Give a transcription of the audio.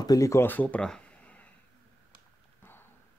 Pellicola sopra.